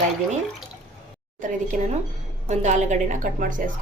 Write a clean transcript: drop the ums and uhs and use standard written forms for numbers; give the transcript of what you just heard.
ಇದ್ದೀನಿ. ನಂತರ ಇದಕ್ಕೆ ನಾನು ಒಂದು ಆಲೂಗಡ್ಡೆನ ಕಟ್ ಮಾಡಿ.